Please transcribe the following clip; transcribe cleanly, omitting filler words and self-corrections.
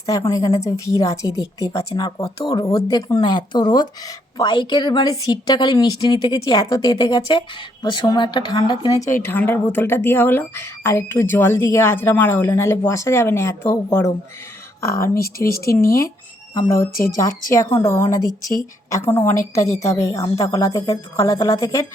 এখন এখানে তো ভিড় আছেই, দেখতেই পাচ্ছেন। আর কত রোদ দেখুন না, এত রোদ, বাইকের মানে সিটটা খালি মিষ্টি নিতে গেছি, এত তেতে গেছে। বা সময় একটা ঠান্ডা কিনেছি, ওই ঠান্ডার বোতলটা দেওয়া হলো, আর একটু জল দিয়ে আঁচড়া মারা হলো, নাহলে বসা যাবে না, এত গরম। আর মিষ্টি ফিষ্টি নিয়ে আমরা হচ্ছে যাচ্ছি, এখন রওনা দিচ্ছি। এখনও অনেকটা যেতে হবে আমতা কলা থেকে, কলাতলা থেকে।